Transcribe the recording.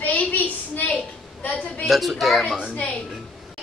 Baby snake. That's a baby That's what garden snake.